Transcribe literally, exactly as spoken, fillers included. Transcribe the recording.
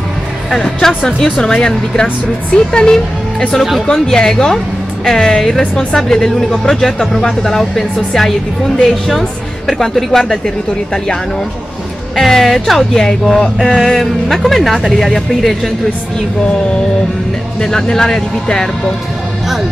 Allora, ciao, son- io sono Marianna di Grassroots Italy e sono qui con Diego, eh, il responsabile dell'unico progetto approvato dalla Open Society Foundations per quanto riguarda il territorio italiano. Eh, ciao Diego, ehm, ma com'è nata l'idea di aprire il centro estivo nella, nell'area di Viterbo?